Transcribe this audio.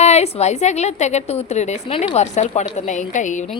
Guys, వైజాగ్లో తెగ 2-3 days నుండి వర్షాలు పడుతున్నాయి. ఇంకా ఈవినింగ్.